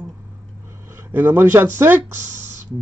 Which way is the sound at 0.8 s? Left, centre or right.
Right.